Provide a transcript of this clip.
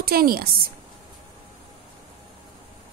Cutaneous.